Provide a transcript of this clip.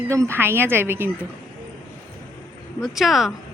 একদম ভাইঙা যাইবে কিন্তু, বুঝছো?